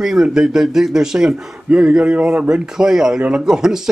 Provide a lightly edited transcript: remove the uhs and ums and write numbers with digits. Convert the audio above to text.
They're saying, yeah, you got to get all that red clay out of there. And I'm going to